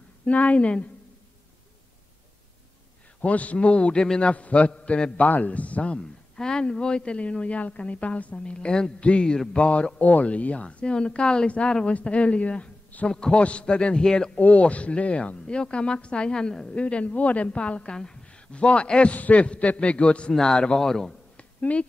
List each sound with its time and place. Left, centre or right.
0.2 s a woman's voice: left
3.2 s a woman's voice: left
4.3 s a woman's voice: left
14.4 s a woman's voice: left
16.8 s a woman's voice: left; by 21.1 s centre
21.4 s a sound: left